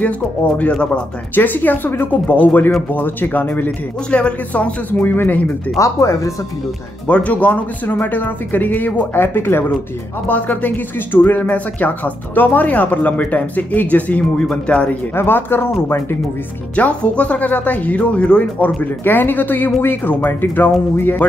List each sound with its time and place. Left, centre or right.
0.6 s speech: left
1.3 s speech: left
4.1 s speech: left
4.9 s speech: left
5.8 s speech: left
7.1 s speech: left
10.2 s speech: left
15.1 s speech: left
16.7 s speech: left
18.8 s speech: left